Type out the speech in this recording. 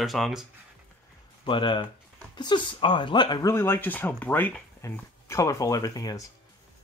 Songs. But this is, oh, I really like just how bright and colorful everything is.